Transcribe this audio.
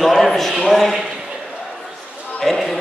Neue Bestuhlung. Entweder.